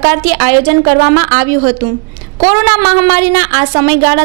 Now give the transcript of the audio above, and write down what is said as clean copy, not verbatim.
સહકારથી આયોજન કરવામાં આવ્યું હતું. કોરોના મહામારીના આ સમયગાળા